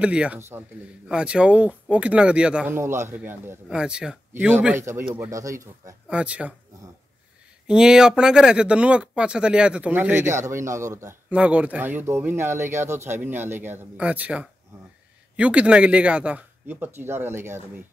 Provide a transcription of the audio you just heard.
लिया। साल तो लेके। अच्छा, वो कितना का दिया था? वो 9 लाख रुपया दिया था। अच्छा, यू भी भाई था भाई, वो बड़ा था, ये छोटा है। अच्छा। हाँ। ये अपना घर है थे दन्नू पाछा तो लिया था तुमने खरीदे? लेके आया था भाई, नागौर था। नागौर था। हाँ, ये 2 महीने लेके आया था, 6 महीने लेके आया था भाई। अच्छा। हाँ। यू कितना के लेके आया था? ये 25,000 का लेके आया था भाई।